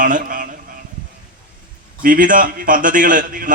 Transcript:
വിവിധ പദ്ധതികൾ.